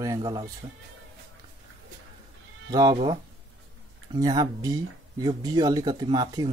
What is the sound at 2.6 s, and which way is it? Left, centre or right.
Speech, centre.